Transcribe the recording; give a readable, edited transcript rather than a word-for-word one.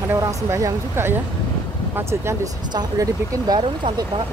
Ada orang sembahyang juga ya. Masjidnya udah dibikin baru nih, cantik banget.